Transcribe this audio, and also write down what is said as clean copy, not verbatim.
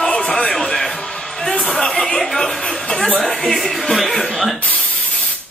어우, 잘하네요. 네. What is going on?